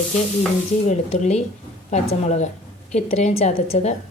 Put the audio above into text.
ഇഞ്ചി, വെളുത്തുള്ളി, പച്ചമുളക് ഇത്രയും ചതച്ചത്.